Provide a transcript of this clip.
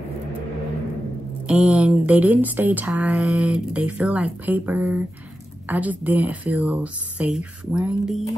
And they didn't stay tied. They feel like paper. I just didn't feel safe wearing these.